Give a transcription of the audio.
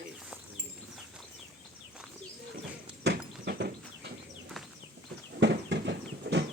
(no speech)